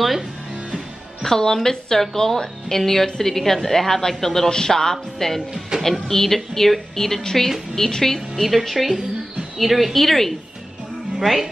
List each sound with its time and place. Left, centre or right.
1.2 s speech: centre
5.7 s speech: centre
6.0 s speech: centre
8.5 s a woman's voice: centre
11.1 s speech: centre